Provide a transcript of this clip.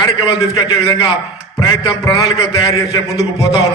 కార్యక్రమాలు తీసుకొచ్చే విధంగా ప్రయత్నం, ప్రణాళికలు తయారు చేసే ముందుకు పోతా.